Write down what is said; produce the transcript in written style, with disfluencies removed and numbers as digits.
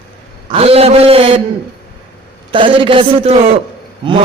আল্লাহ বলেন, তাদের কাছে তো।